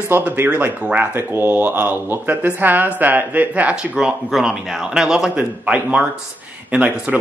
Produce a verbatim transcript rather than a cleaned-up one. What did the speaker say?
Just love the very like graphical uh, look that this has that, that, that actually grown, grown on me now. And I love like the bite marks and like the sort of